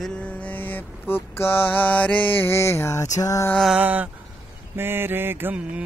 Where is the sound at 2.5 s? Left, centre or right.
Left.